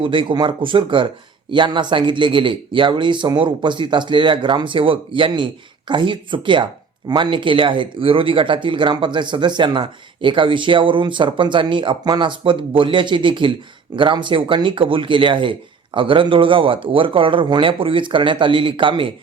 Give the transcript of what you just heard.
उदयकुमार कुसूरकर यांना सांगितले गेले. यावेळी समोर उपस्थित असलेल्या ग्रामसेवक यांनी काही चुक्या मान्य केल्या आहेत. विरोधी गटातील ग्रामपंचायत सदस्यांना एका विषयावरून सरपंचांनी अपमानास्पद बोलल्याचे देखील ग्रामसेवकांनी कबूल केले आहे. अग्रंदोळ गावात वर्क ऑर्डर होण्यापूर्वीच करण्यात आलेली कामे.